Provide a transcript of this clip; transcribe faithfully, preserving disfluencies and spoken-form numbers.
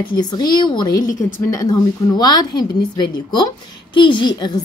اللي صغيورين اللي كنتمنى انهم يكونوا واضحين بالنسبة لكم. كيجي.